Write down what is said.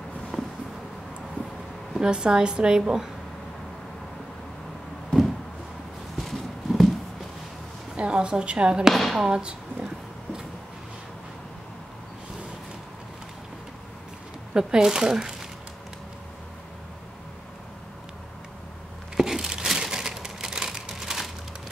The size label. And also check this part. Yeah. The paper.